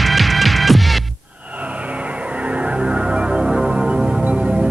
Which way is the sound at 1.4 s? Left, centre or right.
Right.